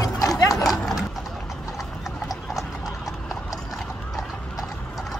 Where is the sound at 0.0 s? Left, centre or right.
Left.